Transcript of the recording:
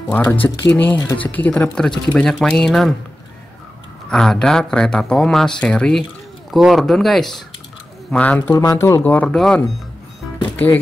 Wah, rezeki nih, rezeki, kita dapat rezeki banyak mainan. Ada kereta Thomas seri Gordon guys. Mantul-mantul Gordon. Oke,